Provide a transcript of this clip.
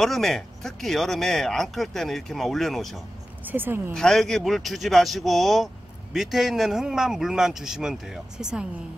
여름에, 특히 여름에 안 클 때는 이렇게만 올려놓으셔. 세상에. 다육이 물 주지 마시고 밑에 있는 흙만 물만 주시면 돼요. 세상에.